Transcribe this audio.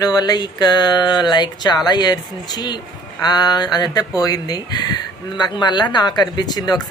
వల్ల ఇక లైక్ చాలా ఇయర్స్ నుంచి అదంతా పోయింది. నాకు మళ్ళీ నాకు అనిపించింది.